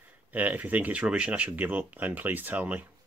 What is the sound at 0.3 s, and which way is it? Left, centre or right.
Speech, right.